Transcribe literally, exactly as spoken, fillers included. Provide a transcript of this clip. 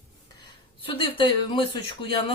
Сюди в мисочку я.